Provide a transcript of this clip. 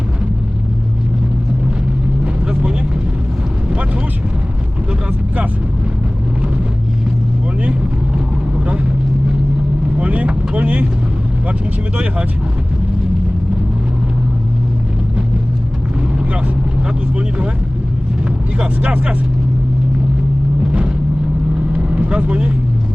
Teraz zwolnij. Bartuś! Dobra, gaz. Zwolnij. Dobra. Zwolnij, zwolnij. Bartuś, musimy dojechać. Gaz. Dobra, tu zwolnij trochę. I gaz, gaz, gaz. Dobra, zwolnij.